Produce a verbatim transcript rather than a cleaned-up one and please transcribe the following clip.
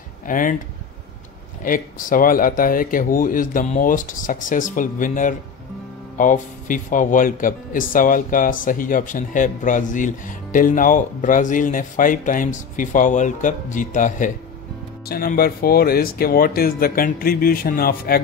And एक सवाल आता है कि who is the most successful winner of FIFA World Cup? इस सवाल का सही ऑप्शन है Brazil. Till now Brazil ने five times FIFA World Cup जीता है। Question number four is कि what is the contribution of.